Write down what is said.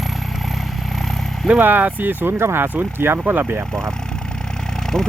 หรือว่า 40 กับ 50 เกียร์มันคนละแบบบ่ครับ ผม